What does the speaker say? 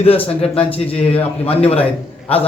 विविध संघटनांचे जे आपले मान्यवर आहेत आज.